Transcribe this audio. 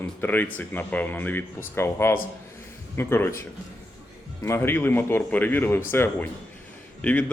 30, напевно, не відпускав газ. Ну, коротше, нагріли мотор, перевірили, все огонь. І віддали.